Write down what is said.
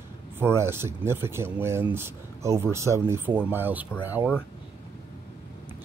For significant winds over 74 miles per hour.